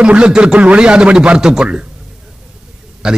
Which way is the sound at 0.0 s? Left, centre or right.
Centre.